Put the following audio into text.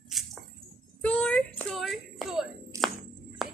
Tour, tour, tour.